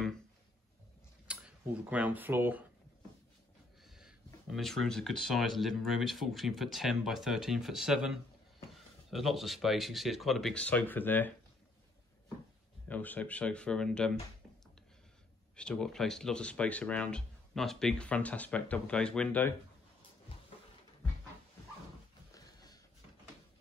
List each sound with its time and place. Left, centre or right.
1.2 s speech: centre
3.8 s speech: centre
12.8 s speech: centre
15.5 s speech: centre
22.3 s a sound: centre